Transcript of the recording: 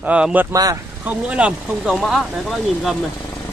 Mượt mà, không lỗi lầm, không dầu mỡ. Đấy, các bác nhìn gầm này.